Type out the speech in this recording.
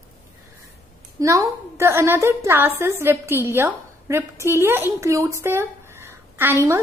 Now the another class is Reptilia. Reptilia includes the animals.